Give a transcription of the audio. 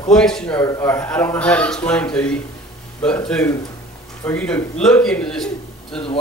Question, or I don't know how to explain to you, but for you to look into this, to the